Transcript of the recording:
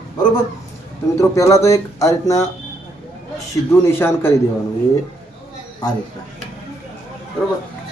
બરોબર? તો મિત્રો, પહેલાં તો એક આ રીતના સીધું નિશાન કરી દેવાનું, એ આ રીતના, બરોબર?